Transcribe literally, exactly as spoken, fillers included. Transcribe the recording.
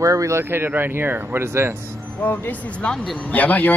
Where are we located right here? What is this? Well, this is London, mate. Yeah, mate, you're